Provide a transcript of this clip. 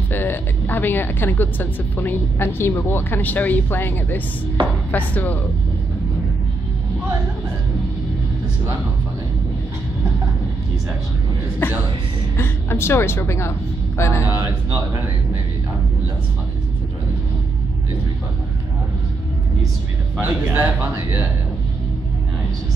For having a kind of good sense of funny and humour. What kind of show are you playing at this festival? Oh, I love it. Just because I'm not funny. He's actually I'm just jealous. I'm sure it's rubbing off by now. No, it's not. If anything, it's maybe I'm less funny since I joined this band. I used to be quite funny. He used to be the funny guy. Because they're funny, yeah. Now he's just